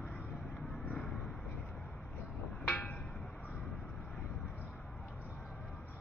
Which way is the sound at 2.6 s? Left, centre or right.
Left.